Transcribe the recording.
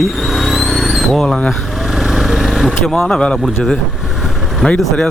போகலாங்க. முக்கியமான வேலை முடிஞ்சது. நைட்டு சரியாக.